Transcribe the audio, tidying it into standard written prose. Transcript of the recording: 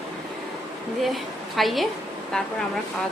যে খাইয়ে তারপর আমরা খাওয়া।